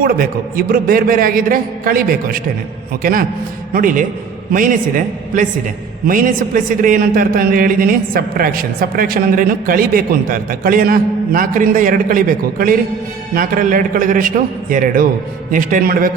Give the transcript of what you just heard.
ಕೂಡಬೇಕು. ಇಬ್ಬರು ಬೇರೆ ಬೇರೆ ಆಗಿದ್ದರೆ ಕಳಿಬೇಕು ಅಷ್ಟೇ, ಓಕೆನಾ? ನೋಡಿ, ಇಲ್ಲಿ ಮೈನಸ್ ಇದೆ, ಪ್ಲಸ್ ಇದೆ. ಮೈನಸ್ ಪ್ಲಸ್ ಇದ್ದರೆ ಏನಂತ ಅರ್ಥ ಅಂದರೆ ಹೇಳಿದ್ದೀನಿ, ಸಬ್ಟ್ರಾಕ್ಷನ್. ಸಬ್ಟ್ರಾಕ್ಷನ್ ಅಂದ್ರೇನು? ಕಳಿಬೇಕು ಅಂತ ಅರ್ಥ. ಕಳಿಯೋಣ. ನಾಲ್ಕರಿಂದ ಎರಡು ಕಳಿಬೇಕು. ಕಳೀರಿ. ನಾಲ್ಕರಲ್ಲಿ ಎರಡು ಕಳೆದ್ರೆ ಎಷ್ಟು? ಎರಡು. ನೆಕ್ಸ್ಟ್ ಏನು ಮಾಡಬೇಕು?